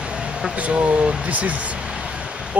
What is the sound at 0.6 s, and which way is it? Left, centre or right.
Speech, right.